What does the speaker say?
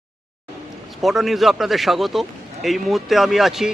Spot নিউজে আপনাদের স্বাগত। এই মুহূর্তে আমি আছি।